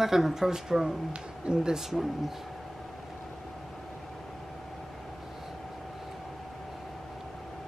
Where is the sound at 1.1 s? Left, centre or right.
Right.